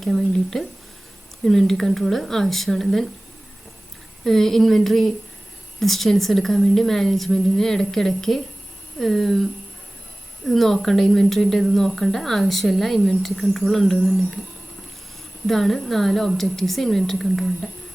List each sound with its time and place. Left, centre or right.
0.0 s speech: centre
4.2 s a woman's voice: centre
15.4 s speech: centre